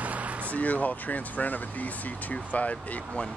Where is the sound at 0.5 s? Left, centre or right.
Left.